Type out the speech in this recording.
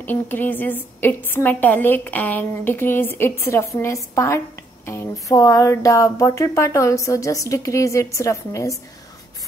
Increases its metallic and decrease its roughness part, and for the bottle part also just decrease its roughness.